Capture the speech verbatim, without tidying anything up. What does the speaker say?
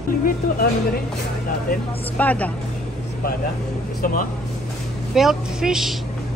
Ito, ano na rin? Natin? Espada. Espada. Gusto mo? Belt fish.